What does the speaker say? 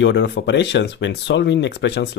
The order of operations when solving expressions